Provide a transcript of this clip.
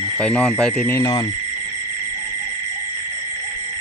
ไปนอนไปทีนี้นอน